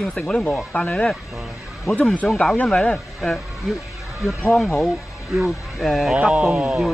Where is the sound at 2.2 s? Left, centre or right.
Left.